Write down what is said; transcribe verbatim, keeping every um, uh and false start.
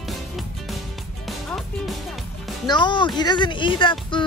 No, he doesn't eat that food.